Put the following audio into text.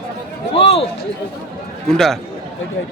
কোনটা?